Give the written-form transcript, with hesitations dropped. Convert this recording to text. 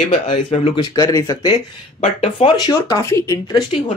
इसमें हम लोग कुछ कर नहीं सकते, but for sure काफी इंटरेस्टिंग होने।